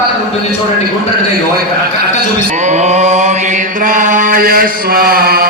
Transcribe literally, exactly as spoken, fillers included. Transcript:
ఉంటుంది చూడండి, గుండ్రటిగా. ఇగో ఇక్కడ అక్క అక్క చూపిస్తుంది. ఓం ఇంద్రాయ స్వాహ.